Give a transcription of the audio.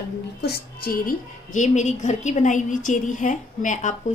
लूँगी कुछ चेरी। ये मेरी घर की बनाई हुई चेरी है, मैं आपको।